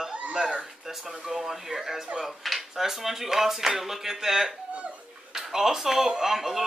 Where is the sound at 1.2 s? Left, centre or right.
Centre.